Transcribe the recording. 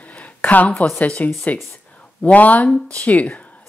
Count for section 6. 1, 2.